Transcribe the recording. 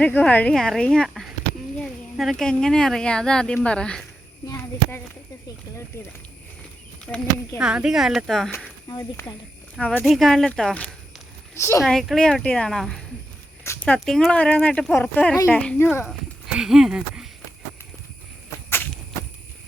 നിനക്ക് വഴി അറിയാം. എനിക്കറിയാം. നിനക്ക് എങ്ങനെ അറിയാം? അതാദ്യം പറ. ഞാൻ അവധിക്കാലത്തൊക്കെ സൈക്കിൾ ഓട്ടിയത്, അതുകൊണ്ട് എനിക്ക് ആദ്യകാലത്തോ? അവധിക്കാലത്ത്. അവധിക്കാലത്തോ സൈക്കിൾ ചവിട്ടിയതാണോ? സത്യങ്ങൾ ഓരോന്നായിട്ട് പുറത്തു വരട്ടെ. അയ്യോ.